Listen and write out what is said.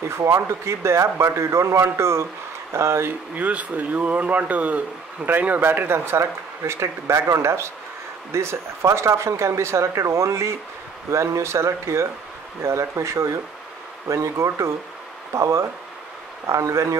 If you want to keep the app but you don't want to you don't want to drain your battery, then select restrict background apps. This first option can be selected only when you select here. Yeah, let me show you. When you go to power and when you